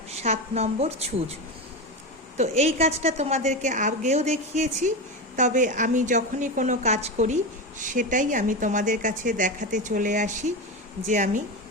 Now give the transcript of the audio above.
7 নম্বর ছুঁচ। তো এই কাজটা তোমাদেরকে আগেও দেখিয়েছি, তবে আমি যখনই কোনো কাজ করি সেটাই আমি তোমাদের কাছে দেখাতে চলে আসি যে আমি।